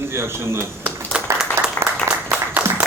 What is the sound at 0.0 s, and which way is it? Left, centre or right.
Speech, right.